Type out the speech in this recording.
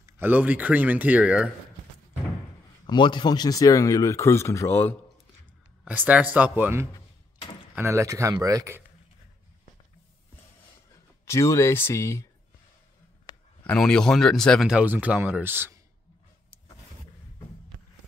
A lovely cream interior, a multifunction steering wheel with cruise control, a start-stop button, an electric handbrake, dual AC, and only 107,000 kilometers.